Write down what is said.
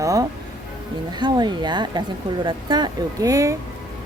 얘는 하월야 야생 콜로라타 요게.